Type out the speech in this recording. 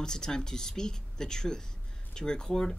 It's the time to speak the truth, to record.